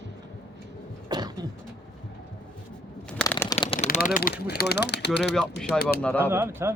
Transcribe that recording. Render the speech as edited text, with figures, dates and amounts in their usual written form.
Bunlar hep uçmuş oynamış, görev yapmış hayvanlar abi. Tabii abi tabii.